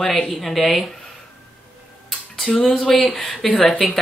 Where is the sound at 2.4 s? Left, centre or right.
Centre.